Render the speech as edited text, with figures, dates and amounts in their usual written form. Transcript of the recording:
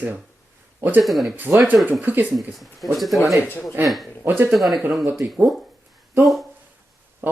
어쨌든 간에 부활절을 좀 크게 했으면 좋겠어요. 어쨌든 간에 최고죠. 예, 어쨌든 간에 그런 것도 있고 또.